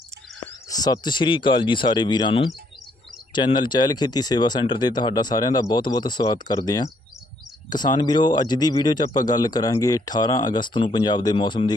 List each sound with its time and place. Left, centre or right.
0.3 s speech: centre